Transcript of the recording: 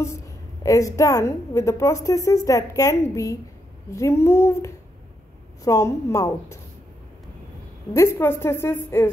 Is done with the prosthesis that can be removed from mouth. This prosthesis is